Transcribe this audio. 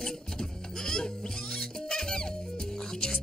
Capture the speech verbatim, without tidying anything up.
I'll just